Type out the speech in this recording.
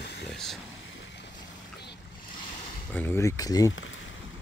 Place. And very clean.